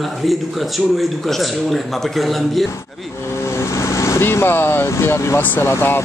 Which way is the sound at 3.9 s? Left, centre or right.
Left.